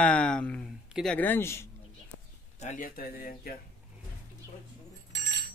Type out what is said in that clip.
Cadê a grande? Tá ali atrás, aqui, ó.